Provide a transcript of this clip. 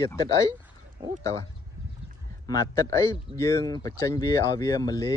អាទិត្យអីអូទៅមួយអាទិត្យអីយើងបញ្ចេញវាឲ្យវាមកលេង។